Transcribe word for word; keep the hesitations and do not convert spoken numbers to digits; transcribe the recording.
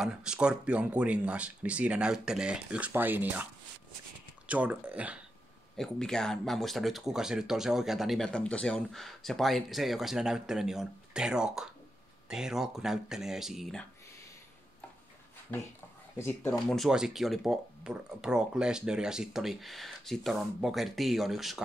Scorpion kuningas, niin siinä näyttelee yksi painija. John, ei kun mikään, mä en muista nyt kuka se nyt on se oikealta nimeltä, mutta se on se, pain, se joka siinä näyttelee, niin on The Rock. The Rock näyttelee siinä. Niin. Ja sitten on mun suosikki oli Bo, Brock Lesnar ja sitten oli, sitten on Booker T on yksi.